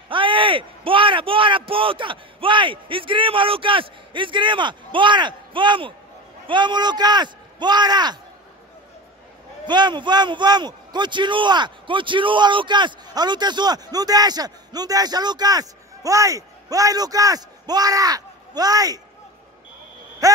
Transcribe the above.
Aí, bora, bora, ponta! Vai, esgrima, Lucas! Esgrima, bora, vamos! Vamos, Lucas! Bora! Vamos, vamos, vamos! Continua, continua, Lucas! A luta é sua! Não deixa, não deixa, Lucas! Vai, vai, Lucas! Bora! Vai!